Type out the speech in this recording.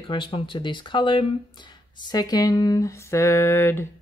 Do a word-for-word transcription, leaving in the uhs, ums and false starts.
Correspond to this column, second, third,